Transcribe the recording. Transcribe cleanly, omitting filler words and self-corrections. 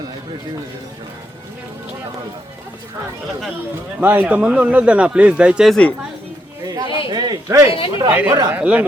మా ఇంతమంది ఉండొద్దన్నా ప్లీజ్, దయచేసి వెళ్ళండి.